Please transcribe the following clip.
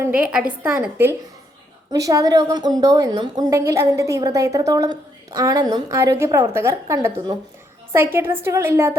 അടിസ്ഥാനത്തിൽ വിഷാദരോഗം ഉണ്ടോ എന്നും ഉണ്ടെങ്കിൽ അതിൻ്റെ തീവ്രത എത്രത്തോളം ആണെന്നും ആരോഗ്യ പ്രവർത്തകർ കണ്ടെത്തുന്നു. സൈക്യാട്രിസ്റ്റുകൾ ഇല്ലാത്ത.